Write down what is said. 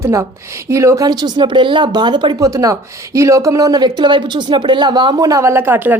ఈ లోకాన్ని చూసినప్పుడల్లా బాధపడిపోతున్నావు. ఈ లోకంలో ఉన్న వ్యక్తుల వైపు చూసినప్పుడల్లా వామో నా వల్ల కావట్లేదు.